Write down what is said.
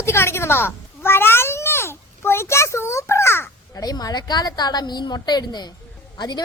കാണിക്കുന്നതാ. വരാലിനെ പൊരിക്കാൻ സൂപ്പറാ. എടാ, ഈ മഴക്കാലത്താടാ മീൻ മുട്ടയിടുന്നേ. അതിന്.